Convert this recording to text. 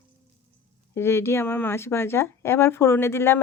Ready আমার মাছ ভাজা। এবার ফোড়নে দিলাম।